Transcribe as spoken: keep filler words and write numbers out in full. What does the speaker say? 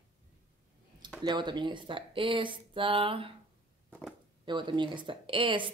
Luego también está esta. Luego también está esta.